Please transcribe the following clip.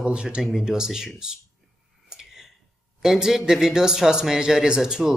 Troubleshooting Windows issues. Indeed, the Windows Task Manager is a tool